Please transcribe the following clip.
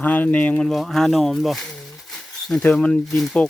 หาแหนงมันบ่ หาหน่อมันบ่ มันเถอะมันดินปก